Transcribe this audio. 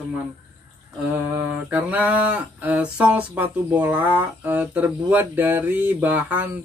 Teman. Karena sol sepatu bola terbuat dari bahan.